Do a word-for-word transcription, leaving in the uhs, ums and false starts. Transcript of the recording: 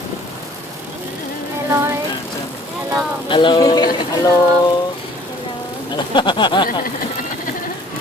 Hello. Hello. Hello. Hello. Hello.